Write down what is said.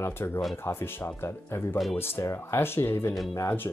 Up to a girl at a coffee shop that everybody would stare. I actually even imagined.